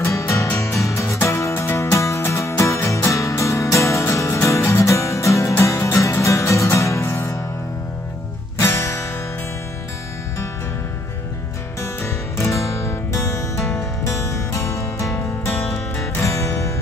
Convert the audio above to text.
(no speech)